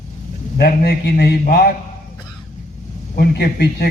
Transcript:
डरने की नहीं बात, उनके पीछे.